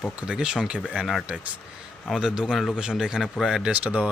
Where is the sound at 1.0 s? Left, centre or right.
Centre.